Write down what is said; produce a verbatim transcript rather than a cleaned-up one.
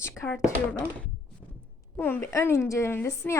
Çıkartıyorum. Bunun bir ön incelemesini.